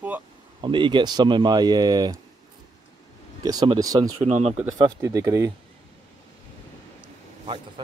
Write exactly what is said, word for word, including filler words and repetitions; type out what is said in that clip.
I need to get some of my uh, get some of the sunscreen on. I've got the fifty degree. Factor.